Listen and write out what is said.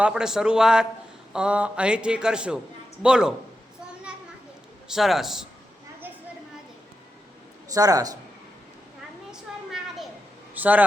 આપણે શરૂઆત અહીંથી કરશું. બોલો. સોમનાથ મહાદેવ. સરસ. નાગેશ્વર મહાદેવ. સરસ. રામેશ્વર મહાદેવ. સરસ.